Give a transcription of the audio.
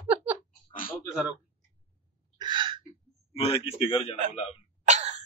Okay sir, okay. बोला किसके घर जाना बोला आपने?